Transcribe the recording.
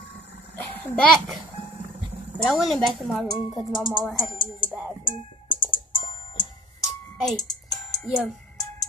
Back. But I went back in my room because my mama had to use the bathroom. Hey, yeah.